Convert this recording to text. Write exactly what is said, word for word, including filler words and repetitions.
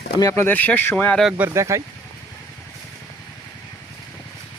আমি আপনাদের শেষ সময় আরও একবার দেখাই।